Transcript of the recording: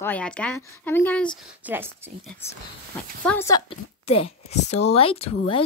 I had having cannons. So let's do this. Right, first up, this. Alright, where's